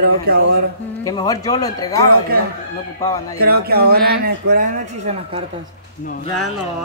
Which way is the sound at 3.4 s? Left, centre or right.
Right.